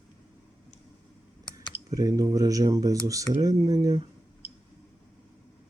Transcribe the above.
Перейду в режим без усереднення.